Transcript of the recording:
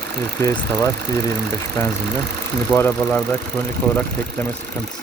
Bir Fiesta var. 1.25 benzinli. Şimdi bu arabalarda kronik olarak tekleme sıkıntısı.